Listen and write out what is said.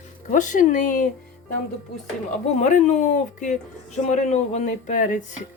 Квашини, там, допустим, або мариновки, що маринований перець.